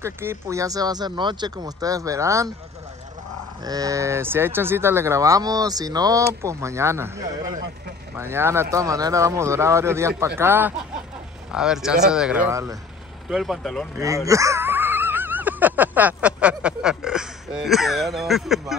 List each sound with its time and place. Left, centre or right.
0.0 s speech: centre
3.6 s speech: centre